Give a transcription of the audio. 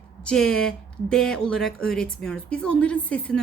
C, D olarak öğretmiyoruz. Biz onların sesini